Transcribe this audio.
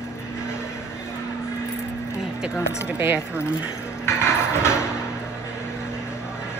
I have to go into the bathroom.